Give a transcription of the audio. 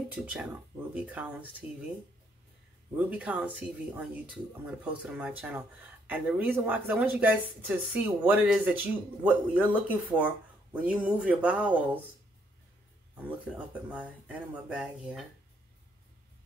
YouTube channel, Ruby Collins TV. Ruby Collins TV on YouTube. I'm going to post it on my channel. And the reason why, because I want you guys to see what it is that what you're looking for when you move your bowels. I'm looking up at my enema bag here.